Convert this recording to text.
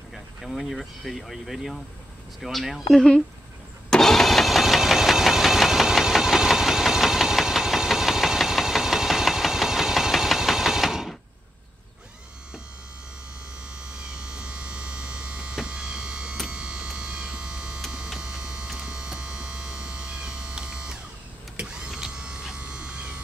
Okay, tell me when you're video. Are you videoing? It's going now? Mm-hmm.